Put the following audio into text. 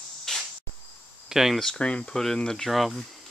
Getting the screen put in the drum.